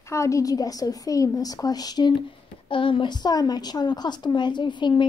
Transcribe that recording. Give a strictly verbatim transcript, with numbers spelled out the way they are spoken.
How did you get so famous question. Um, I started my channel, customized everything, made